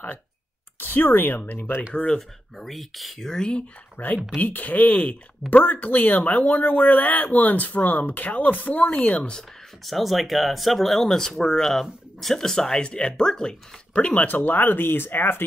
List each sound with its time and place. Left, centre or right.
0.7 s speech: left
2.1 s speech: centre
4.0 s speech: left
9.8 s speech: centre
14.0 s speech: left